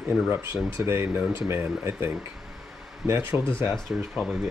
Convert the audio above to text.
Interruption today known to man, I think. Natural disaster is probably the